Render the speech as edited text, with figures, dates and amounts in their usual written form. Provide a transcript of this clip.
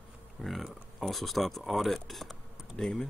We're going to also stop the audit daemon.